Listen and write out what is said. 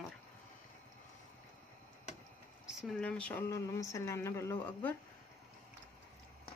بسم الله ما شاء الله، اللهم صل على النبي، الله أكبر.